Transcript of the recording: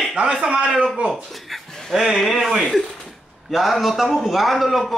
Dame esa madre, loco. Ey, güey. Ya no estamos jugando, loco.